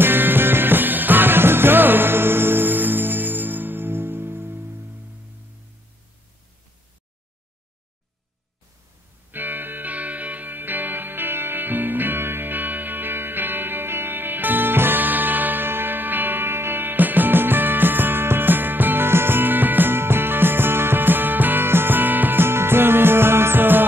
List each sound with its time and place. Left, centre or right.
0.0 s music: right
9.3 s music: right